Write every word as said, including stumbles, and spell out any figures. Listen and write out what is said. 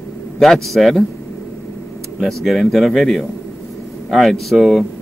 That said, let's get into the video. All right, so.